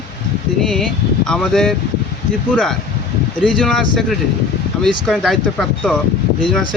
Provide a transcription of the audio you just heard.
তিনি আমাদের ত্রিপুরার রিজনাল সেক্রেটারি, আমি ইসকনের দায়িত্বপ্রাপ্ত রিজনাল।